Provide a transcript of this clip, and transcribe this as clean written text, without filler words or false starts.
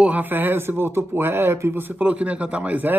Porra, Ferréz, você voltou pro rap, você falou que não ia cantar mais rap.